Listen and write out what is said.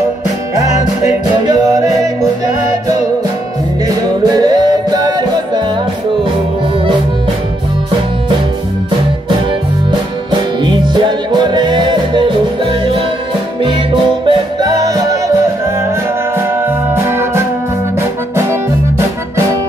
Canten, no lloren, muchachos, que yo lo he de estar gozando. Y si al correr de los años mi tumba está abandonada.